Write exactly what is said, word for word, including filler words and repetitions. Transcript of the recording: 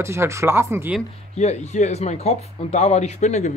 Ich halt schlafen gehen. Hier, hier ist mein Kopf und da war die Spinne gewesen.